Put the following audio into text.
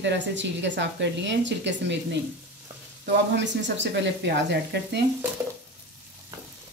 तरह से छील के साफ़ कर लिए हैं, छिलके समेत नहीं। तो अब हम इसमें सबसे पहले प्याज ऐड करते हैं।